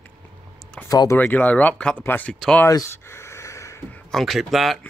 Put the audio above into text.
Fold the regulator up, cut the plastic ties, unclip that.